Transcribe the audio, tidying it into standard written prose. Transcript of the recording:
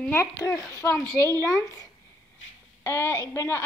Net terug van Zeeland. Ik ben daar.